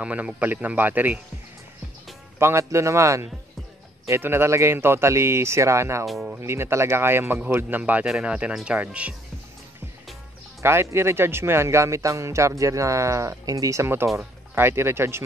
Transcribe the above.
Mo na magpalit ng battery. Pangatlo naman, ito na talaga yung totally sira na o hindi na talaga kaya mag-hold ng battery natin ng charge. Kahit i-recharge mo yan gamit ang charger na hindi sa motor, kahit i-recharge mo